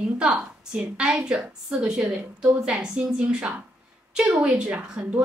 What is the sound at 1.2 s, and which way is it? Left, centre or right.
A woman's voice, centre.